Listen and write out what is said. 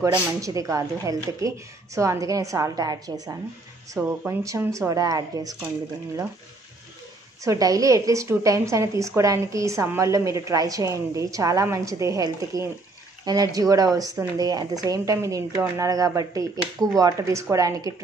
కూడా మంచిది కాదు హెల్త్కి. సో అందుకే నేను సాల్ట్ యాడ్ చేశాను. సో కొంచెం సోడా యాడ్ చేసుకోండి దీనిలో. So daily at least 2 times అయినా తీసుకోవడానికి ఈ సమ్మర్లో మీరు ట్రై చేయండి, చాలా మంచిది హెల్త్కి, ఎనర్జీ కూడా వస్తుంది. At the same time మీరు ఇంట్లో ఉన్నారు కాబట్టి ఎక్కువ వాటర్ తీసుకోవడానికి.